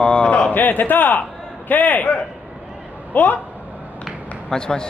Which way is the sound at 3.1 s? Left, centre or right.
Left.